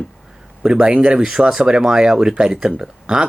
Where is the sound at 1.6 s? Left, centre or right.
Centre.